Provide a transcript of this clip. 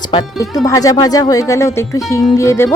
একটু ভাজা ভাজা হয়ে গেলে ওতে একটু হিং দিয়ে দেবো।